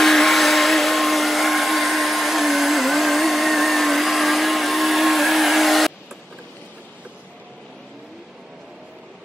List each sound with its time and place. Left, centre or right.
0.0 s vacuum cleaner: centre